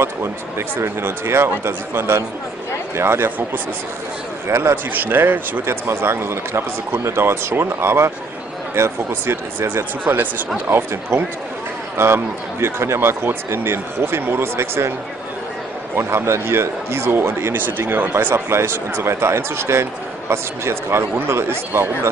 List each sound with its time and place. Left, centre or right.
0.0 s speech: right
3.3 s speech: right
4.5 s speech: right
4.9 s speech: right
5.9 s speech: right
10.7 s speech: right
16.0 s speech: right
18.3 s speech: right